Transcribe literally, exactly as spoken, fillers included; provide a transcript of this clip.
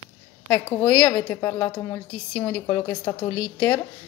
Ecco, voi avete parlato moltissimo di quello che è stato l'iter.